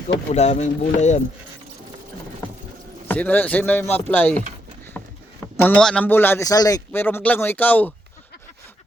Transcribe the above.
Ko po daming bula yan. Sino yung ma-apply? Manguha ng bula sa lake, pero maglangoy ikaw.